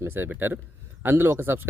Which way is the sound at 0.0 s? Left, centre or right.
Right.